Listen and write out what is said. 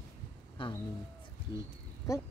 はみつきくん。